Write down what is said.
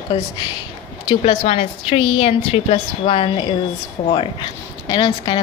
Because 2 plus 1 is 3 and 3 plus 1 is 4. I know it's kind